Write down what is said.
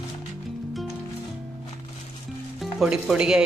పొడి పొడిగా.